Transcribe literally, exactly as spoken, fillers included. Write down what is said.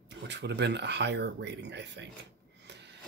which would have been a higher rating, I think.